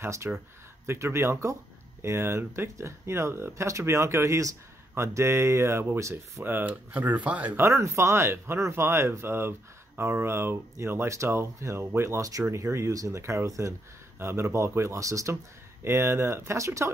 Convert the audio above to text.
Pastor Victor Bianco. And, Pastor Bianco, he's on day, what we say? 105. 105 of our, lifestyle, weight loss journey here using the ChiroThin metabolic weight loss system. And Pastor, tell me,